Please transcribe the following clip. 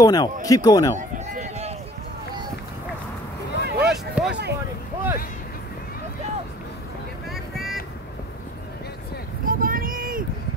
Going now. Keep going now. Push, push, Bonnie, push. Get back, Red. Go, Bonnie.